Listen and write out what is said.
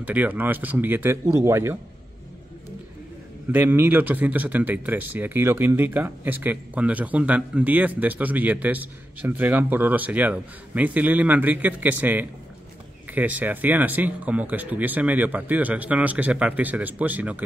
Anterior, ¿no? Esto es un billete uruguayo de 1873 y aquí lo que indica es que cuando se juntan 10 de estos billetes se entregan por oro sellado. Me dice Lili Manríquez que se hacían así, como que estuviese medio partido. O sea, esto no es que se partiese después, sino que